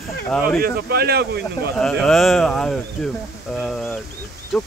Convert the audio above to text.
아, 우리 위에서 빨래하고 있는 것 같은데요. 좀.